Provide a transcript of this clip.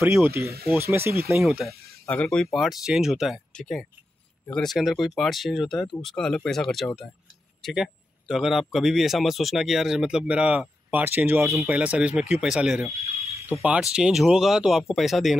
Free होती है, वो उसमें सिर्फ इतना ही होता है। अगर कोई पार्ट्स चेंज होता है, ठीक है, अगर इसके अंदर कोई पार्ट्स चेंज होता है तो उसका अलग पैसा खर्चा होता है, ठीक है। तो अगर आप कभी भी ऐसा मत सोचना कि यार मतलब मेरा पार्ट्स चेंज हुआ और तुम पहला सर्विस में क्यों पैसा ले रहे हो, तो पार्ट्स चेंज होगा तो आपको पैसा देना।